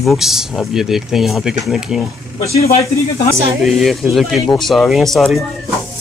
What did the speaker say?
Books. अब ये देखते हैं यहाँ पे कितने की हैं। बशीर भाई थ्री के कहाँ? ये खिज़र की बुक्स आ गई हैं सारी।